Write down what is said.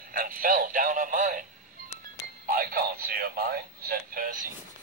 and fell down a mine. "I can't see a mine," said Percy.